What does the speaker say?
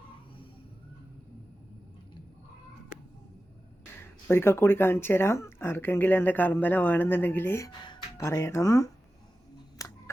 ഒരിക്കൽ കൂടി കാണിച്ചു തരാം. ആർക്കെങ്കിലും എന്റെ കറമ്പന വേണമെന്നുണ്ടെങ്കിൽ പറയണം.